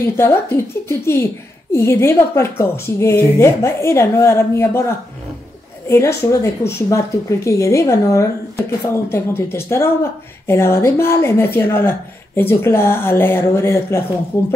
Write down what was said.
Aiutava tutti, tutti gli chiedeva qualcosa, ma era, no era mia buona, era solo da consumare tutto quel che gli chiedevano, perché fa con tutta sta roba, e lava de male, e mia figlia le giocava a lei a rovere quella con.